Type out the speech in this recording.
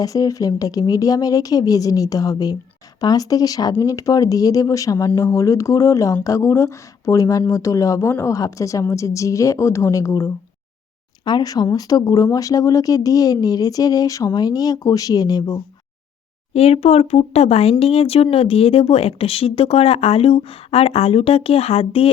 গ্যাসের ফ্লেমটাকে মিডিয়ামে রেখে ভেজে নিতে হবে। 5 থেকে 7 মিনিট পর দিয়ে দেব সামান্য হলুদ গুঁড়ো, লঙ্কা গুঁড়ো, পরিমাণ মতো লবণ ও হাফ চা চামচ জিরে ও ধনে গুঁড়ো। আর সমস্ত গুঁড়ো মশলাগুলোকে দিয়ে নেড়ে চেড়ে সময় নিয়ে কষিয়ে নেব। এরপর পুরটা বাইন্ডিংয়ের জন্য দিয়ে দেব একটা সিদ্ধ করা আলু। আর আলুটাকে হাত দিয়ে।